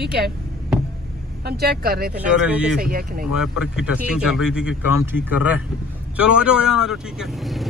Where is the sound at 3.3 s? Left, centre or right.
Centre.